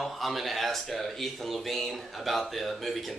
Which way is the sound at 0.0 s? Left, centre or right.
Centre.